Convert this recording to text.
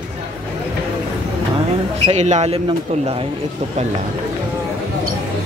Ah, sa ilalim ng tulay, ito pala.